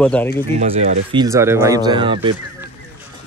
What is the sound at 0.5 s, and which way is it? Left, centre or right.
Speech, right.